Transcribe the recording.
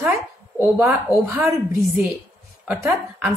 Over ব্রিজে, অর্থাৎ।